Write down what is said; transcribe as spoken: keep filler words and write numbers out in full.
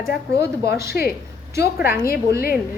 রাজা ক্রোধ বশে চোখ রাঙিয়ে বললেন।